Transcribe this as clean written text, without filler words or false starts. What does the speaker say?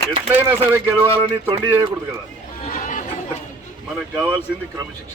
ఎట్లయినా సరే గెలవాలని తొండి చేయకూడదు కదా. మనకు కావాల్సింది క్రమశిక్షణ.